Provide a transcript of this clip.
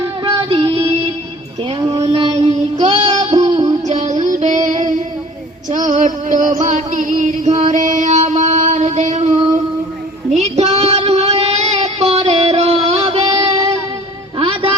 প্রদীপ কেহ নাহি কভু জ্বলবে। ছোট্ট মাটির ঘরে আমার দেহ নিথর হয়ে পড়ে রবে। আধা।